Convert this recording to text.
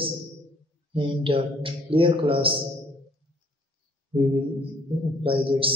And dot player class we will apply that.